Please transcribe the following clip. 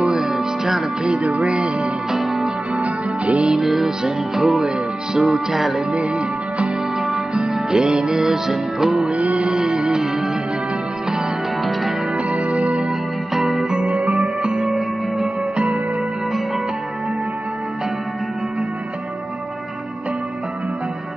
Poets trying to pay the rent. Painters and poets so talented. Painters and poets.